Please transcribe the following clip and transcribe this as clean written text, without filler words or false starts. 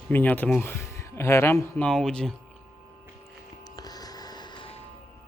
Мінятиму ГРМ на Audi.